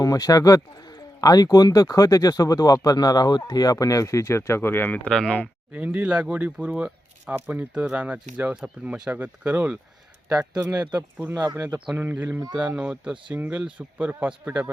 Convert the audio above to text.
मशागत आणि कोणतं खत त्याच्यासोबत वापरणार आहोत हे आपण याविषयी चर्चा करूया मित्रांनो. भेंडी लागवडीपूर्व आपण इथं रानाची ज्यावेळेस आपण मशागत करवल, ट्रॅक्टरनं इथं पूर्ण आपण इथं फणून घेईल मित्रांनो. तर single super phosphate आपण.